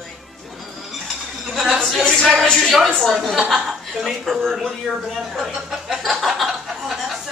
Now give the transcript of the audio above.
That's exactly what she was going for. The maple woodier banana pudding. Oh, that's so.